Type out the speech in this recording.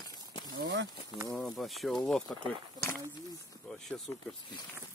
Ну, вообще улов такой. Вообще суперский.